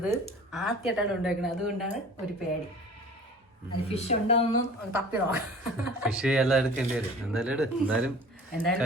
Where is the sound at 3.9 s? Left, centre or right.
Centre.